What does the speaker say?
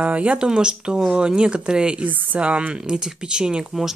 Я думаю, что некоторые из этих печенек можно